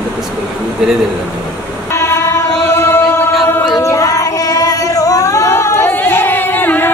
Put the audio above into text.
त्यसको लागि धेरै धेरै धन्यवाद।